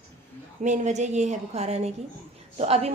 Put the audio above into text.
Main वजह ये है बुखार आने की। तो अभी।